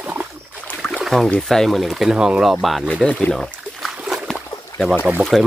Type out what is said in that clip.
ฮ่องที่ใส่มื้อนี้ก็เป็นฮ่องเลาะบ้านนี่เด้อพี่น้อง แต่ว่าก็บ่เคย